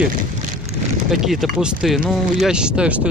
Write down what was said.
Какие-то пустые. Ну, я считаю, что